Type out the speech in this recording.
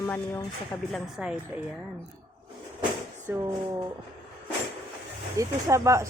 Naman yung sa kabilang side. Ayan. So, dito sa